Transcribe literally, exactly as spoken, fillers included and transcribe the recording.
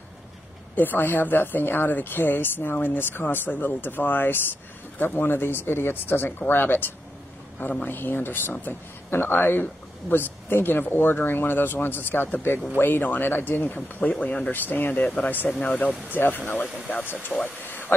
If I have that thing out of the case now in this costly little device, that one of these idiots doesn't grab it out of my hand or something. And I was thinking of ordering one of those ones that's got the big weight on it. I didn't completely understand it, but I said, no, they'll definitely think that's a toy. I